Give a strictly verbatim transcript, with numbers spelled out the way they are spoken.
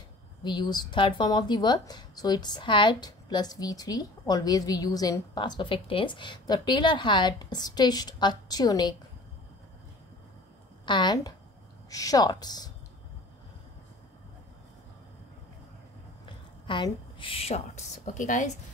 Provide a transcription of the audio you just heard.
We use third form of the verb, so it's had plus V three, always we use in past perfect tense. The tailor had stitched a tunic and shorts and shorts. Okay guys.